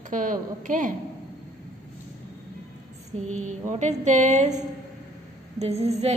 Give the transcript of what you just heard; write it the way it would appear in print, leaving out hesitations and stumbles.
Curve, okay. See, what is this? This is the